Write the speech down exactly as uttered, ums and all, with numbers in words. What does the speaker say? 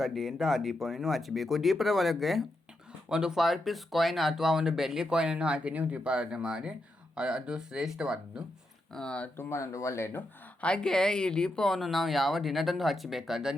ಕಡ್ಡಿಯಿಂದ ಆ ದೀಪವನ್ನು ಹಚ್ಚಬೇಕು. ದೀಪದ ಒಳಗೆ ಒಂದು five rupees coin ಅಥವಾ ಒಂದು ಬೆಳ್ಳಿ ಕಾಯಿನನ್ನು ಹಾಕಿ ನೀವು ದೀಪಾರಾಧನೆ ಮಾಡಿ, ಅದು ಶ್ರೇಷ್ಠವಾದದ್ದು, ತುಂಬ ಒಂದು ಒಳ್ಳೆಯದು. ಹಾಗೆ ಈ ದೀಪವನ್ನು ನಾವು ಯಾವ ದಿನದಂದು ಹಚ್ಚಬೇಕಾದ್ರೆ.